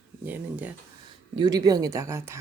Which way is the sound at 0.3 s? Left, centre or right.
Centre.